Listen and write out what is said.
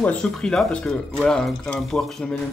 À ce prix-là, parce que voilà, un Power Custom.